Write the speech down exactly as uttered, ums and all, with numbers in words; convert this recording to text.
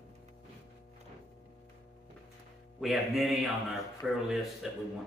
We have many on our prayer list that we want.